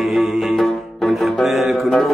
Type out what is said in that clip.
ونحبك.